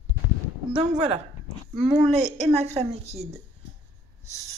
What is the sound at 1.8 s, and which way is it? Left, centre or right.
A woman's voice, right.